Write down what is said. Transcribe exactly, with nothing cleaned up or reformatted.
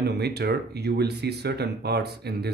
Manometer, you will see certain parts in this.